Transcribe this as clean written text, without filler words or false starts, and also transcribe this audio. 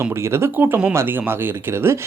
முடிகிறது. கூட்டமும் அதிகமாக இருக்கிறது.